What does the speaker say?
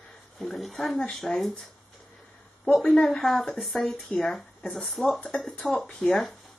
I'm going to turn this round. What we now have at the side here is a slot at the top here.